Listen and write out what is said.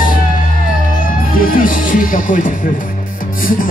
2000 какой-то.